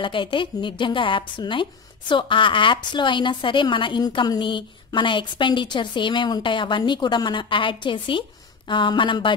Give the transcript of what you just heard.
వాళ్ళకైతే నిజంగా యాప్స్ ఉన్నాయి. సో ఆ యాప్స్లో అయినా సరే మన ఇన్కమ్ని, మన ఎక్స్పెండిచర్స్ ఏమేమి ఉంటాయి అవన్నీ కూడా మనం యాడ్ చేసి మనం.